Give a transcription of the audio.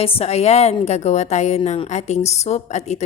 So ayan, gagawa tayo ng ating soup at ito.